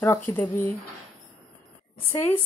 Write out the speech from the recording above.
ରଖିଦେବି। ସେଇ।